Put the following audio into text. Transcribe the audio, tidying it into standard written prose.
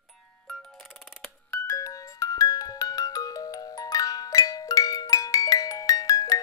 (no speech)